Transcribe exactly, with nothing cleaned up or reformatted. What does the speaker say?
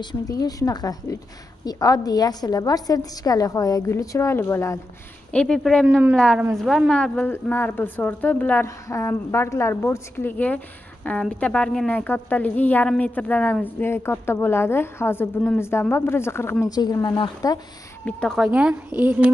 Besh ming shunaqa oddiy yashili bor, sertichkali xoya, guli chiroyli bo'ladi. Epipremnumlarimiz bor, marble marble sorti. Bular barglar bortikligi, bitta bargini kattaligi yarim metrdan ham katta bo'ladi. Hozir bunimizdan bor, bir yuz qirq ming chegirma narxda bitta qolgan.